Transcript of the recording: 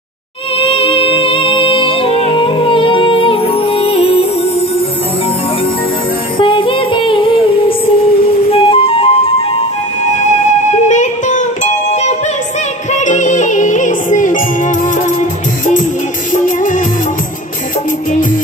परदेसी मैं तो कब से खड़ी इस पार, ये अखियाँ थक गई।